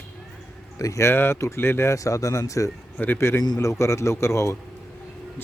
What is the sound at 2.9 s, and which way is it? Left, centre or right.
A man's voice, left.